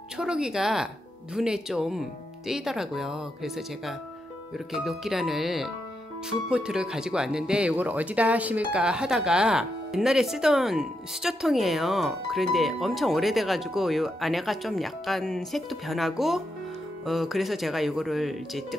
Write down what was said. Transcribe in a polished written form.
초록이가 눈에 좀 띄더라고요. 그래서 제가 이렇게 녹기란을 두 포트를 가지고 왔는데 이걸 어디다 심을까 하다가 옛날에 쓰던 수저통이에요. 그런데 엄청 오래돼 가지고 요 안에가 좀 약간 색도 변하고 그래서 제가 이거를 이제